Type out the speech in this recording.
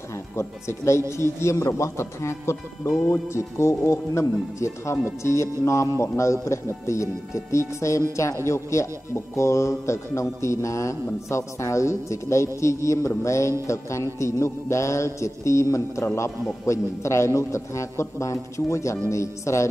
ថាគត។ សេចក្តីព្យាយាមរបស់តថាគតដូចជាគោអូសនឹមជាធម្មជាតិនាំមកនៅព្រះនិព្វាន ជាទីក្សេមចាកយោគៈបុគ្គលទៅក្នុងទីណាមិនសោកសៅ សេចក្តីព្យាយាមរមែងទៅកាន់ទីនោះដែលជាទីមិនត្រឡប់មកវិញ។ ស្រែនោះតថាគតបានព្យួរយ៉ាងនេះ ស្រែ។